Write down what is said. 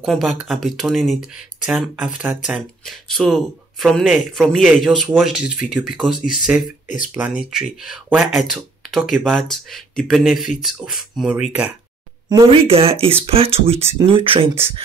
Come back and be turning it time after time. So from here, just watch this video because it's self-explanatory why I talk about the benefits of moringa. Moringa is packed with nutrients.